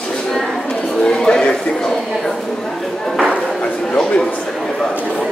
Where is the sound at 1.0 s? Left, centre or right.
Centre.